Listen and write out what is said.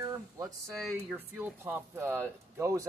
Let's say your fuel pump goes